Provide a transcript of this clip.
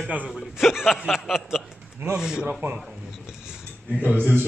Заказывали. Много микрофонов там. Николай, следующий.